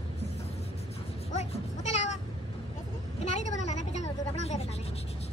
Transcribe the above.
اوئے، اتے لا وا۔ کناری تے بنا لانا، پچھے ربڑاں تے لانا۔